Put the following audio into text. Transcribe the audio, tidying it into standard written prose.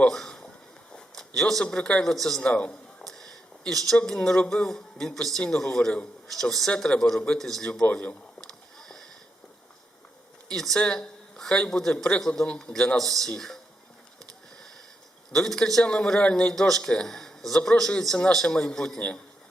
Йосип Брикайло це знав. І що б він не робив, він постійно говорив, що все треба робити з любов'ю. І це хай буде прикладом для нас всіх. До відкриття меморіальної дошки запрошується наше майбутнє.